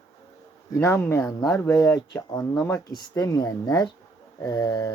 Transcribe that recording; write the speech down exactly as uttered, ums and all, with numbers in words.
İnanmayanlar veya ki anlamak istemeyenler e,